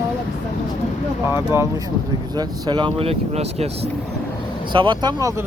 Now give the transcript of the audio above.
Abi almış burada güzel. Selamünaleyküm, rast gelsin. Sabahtan mı aldınız?